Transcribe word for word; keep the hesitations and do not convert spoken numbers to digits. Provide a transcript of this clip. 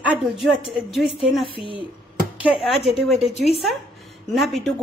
Adu juice tena fi aje de wede juicer nabi dugu.